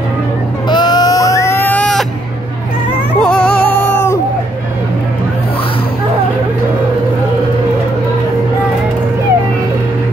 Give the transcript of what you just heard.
Whoa!